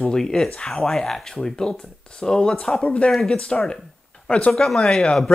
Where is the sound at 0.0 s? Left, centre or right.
Centre.